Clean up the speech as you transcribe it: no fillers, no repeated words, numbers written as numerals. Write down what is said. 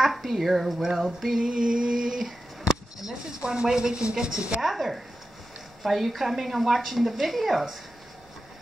Happier we'll be. And this is one way we can get together, by you coming and watching the videos.